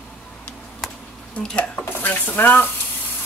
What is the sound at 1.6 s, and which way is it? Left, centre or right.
Speech, left.